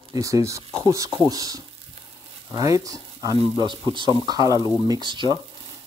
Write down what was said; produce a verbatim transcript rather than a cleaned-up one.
This is couscous, right? And just put some callaloo mixture.